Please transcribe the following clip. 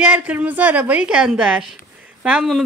Diğer kırmızı arabayı gönder. Ben bunu